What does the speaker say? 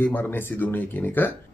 මරණය සිදු වුණේ කියන එක.